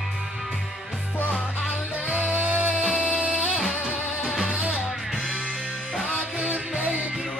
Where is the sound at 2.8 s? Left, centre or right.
Right.